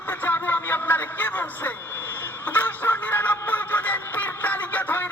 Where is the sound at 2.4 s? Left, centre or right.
Left.